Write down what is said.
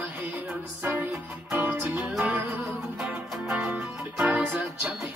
My hair on a sunny afternoon. The clouds are jumping.